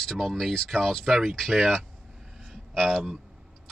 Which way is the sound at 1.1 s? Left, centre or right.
Centre.